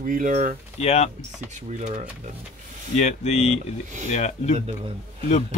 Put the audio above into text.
Wheeler, Yeah. Six wheeler, and then Yeah, le